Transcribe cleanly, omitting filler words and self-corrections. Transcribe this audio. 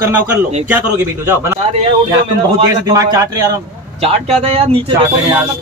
करना हो कर लो, क्या करोगे वीडियो? जाओ बना। अरे यार, उठ जाओ, तुम बहुत देर से दिमाग चाट रहे यार। चाट क्या था यार, नीचे देखो।